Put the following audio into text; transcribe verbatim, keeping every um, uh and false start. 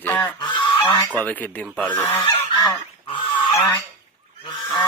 যে কবে কি ডিম পারবে।